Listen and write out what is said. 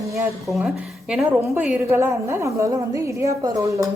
தண்ணியாக இருக்குங்க. ஏன்னா ரொம்ப இறுகலாக இருந்தால் நம்மளால் வந்து இடியாப்ப ரோலில் வந்து